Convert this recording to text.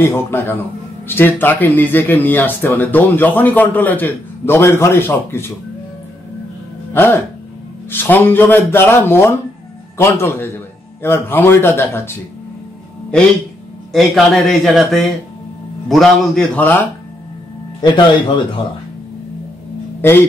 হোক না কেন, সে তাকে নিজেকে নিয়ে আসতে পারে। দম যখনই কন্ট্রোল আছে, দমের ঘরেই সবকিছু। হ্যাঁ, সংযমের দ্বারা মন কন্ট্রোল হয়ে যাবে। এবার ভ্রামরীটা দেখাচ্ছি। এই কানের এই জায়গাতে বুড়া আঙুল দিয়ে ধরা, এটা এইভাবে ধরা, এই।